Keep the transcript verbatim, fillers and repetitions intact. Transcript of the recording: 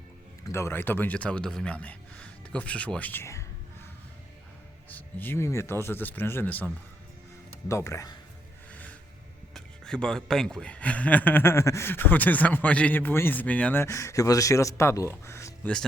Dobra, i to będzie cały do wymiany. Tylko w przyszłości. Dziwi mnie to, że te sprężyny są dobre. Chyba pękły. Bo w tym samochodzie nie było nic zmieniane, chyba że się rozpadło. Jestem